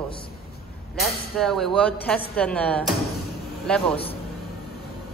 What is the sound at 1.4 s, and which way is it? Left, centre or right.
A woman's voice, centre.